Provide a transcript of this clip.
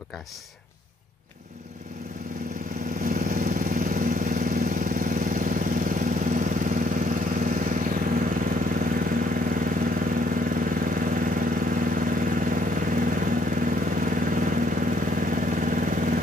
Bekas.